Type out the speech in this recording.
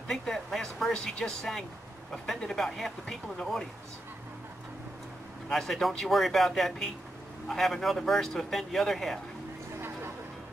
I think that last verse he just sang offended about half the people in the audience. And I said, don't you worry about that, Pete. I have another verse to offend the other half.